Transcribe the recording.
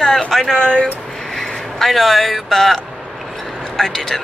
I know, but I didn't.